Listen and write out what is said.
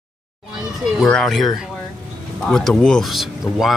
We're out here with the wolves, the wild.